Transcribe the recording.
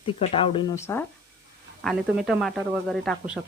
तिखट आवडीनुसार. आणि तुम्ही टमाटर वगैरे टाकू शकता.